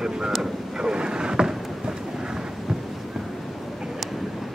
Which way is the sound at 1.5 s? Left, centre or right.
Right.